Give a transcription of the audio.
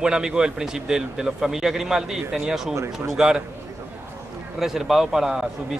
Buen amigo del príncipe de la familia Grimaldi y tenía su lugar reservado para sus visitas.